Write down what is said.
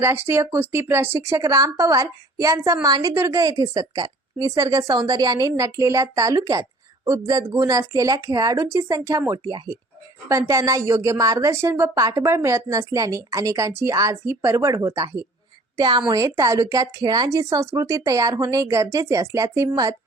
राष्ट्रीय कुस्ती प्रशिक्षक राम पवार यांचा मांडीदुर्ग येथे सत्कार. निसर्ग सौंदर्याने नटलेल्या तालुक्यात उपजत गुण असलेल्या खेळाडूंची संख्या मोठी आहे, पण त्यांना योग्य मार्गदर्शन व पाठबळ मिळत नसल्याने अनेकांची आजही परवड होत आहे. त्यामुळे तालुक्यात खेळांची संस्कृती तयार होणे गरजेचे असल्याचे मत.